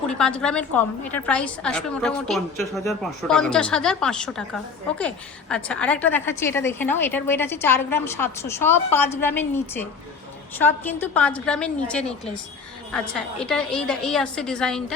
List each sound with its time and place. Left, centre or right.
0.1 s a woman's voice: centre